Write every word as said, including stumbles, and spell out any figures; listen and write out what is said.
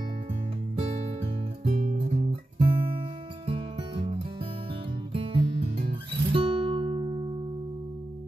(no speech)